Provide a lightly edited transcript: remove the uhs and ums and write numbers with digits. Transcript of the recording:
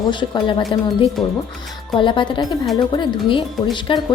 অবশ্যই কলা পাতার মধ্যেই করব। কলা পাতাটাকে ভালো করে ধুয়ে পরিষ্কার করে।